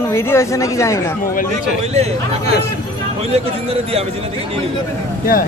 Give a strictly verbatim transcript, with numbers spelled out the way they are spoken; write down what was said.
Video হয়েছে নাকি জানি না। হইলে আকাশ হইলে একটু জিন্দারে দিয়ে আমি জিন্দা থেকে নিয়ে নিব।